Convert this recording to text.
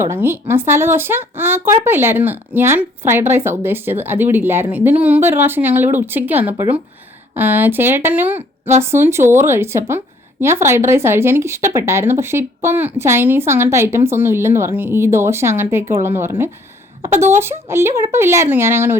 തുടങ്ങി. മസാല ദോശ കുഴപ്പമില്ലായിരുന്നു. ഞാൻ ഫ്രൈഡ് റൈസാണ് ഉദ്ദേശിച്ചത്, അതിവിടെ ഇല്ലായിരുന്നു. ഇതിന് മുമ്പ് ഒരു പ്രാവശ്യം ഞങ്ങളിവിടെ ഉച്ചയ്ക്ക് വന്നപ്പോഴും ചേട്ടനും വസുവും ചോറ് കഴിച്ചപ്പം ഞാൻ ഫ്രൈഡ് റൈസ് കഴിച്ചത്. എനിക്കിഷ്ടപ്പെട്ടായിരുന്നു. പക്ഷേ ഇപ്പം ചൈനീസ് അങ്ങനത്തെ ഐറ്റംസ് ഒന്നും ഇല്ലെന്ന് പറഞ്ഞ്, ഈ ദോശ അങ്ങനത്തെയൊക്കെ ഉള്ളെന്ന് പറഞ്ഞ്. അപ്പോൾ ദോശ വലിയ കുഴപ്പമില്ലായിരുന്നു. ഞാനങ്ങനെ.